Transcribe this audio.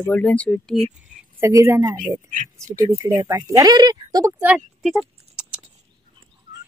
Golden Sweety सगळेजण आलेत. स्वीटी तिकडे आहे पाठी. अरे अरे, तो बघ तिथं.